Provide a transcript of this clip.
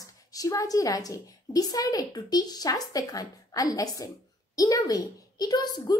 Shivaji Raje decided to teach Shaista Khan a lesson. In a way, it was good.